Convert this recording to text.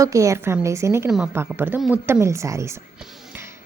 KR families, இன்றைக்கி நம்ம பார்க்க போகிறது முத்தமிழ் சாரீஸ்.